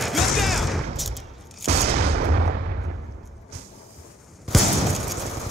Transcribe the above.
Gun down!